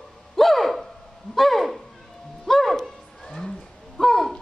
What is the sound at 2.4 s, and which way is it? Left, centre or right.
Music, centre.